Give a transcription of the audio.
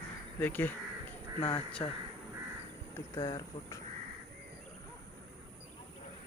देखिए कितना अच्छा दिखता है एयरपोर्ट।